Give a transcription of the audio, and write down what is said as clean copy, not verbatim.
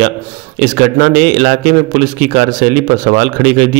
इस घटना ने इलाके में पुलिस की कार्यशैली पर सवाल खड़े कर दिए।